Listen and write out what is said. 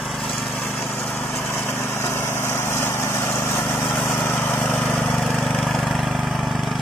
(no speech)